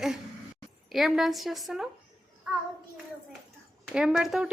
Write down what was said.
ఏం డాన్స్ చేస్తున్నావు? ఏం పెడతావు?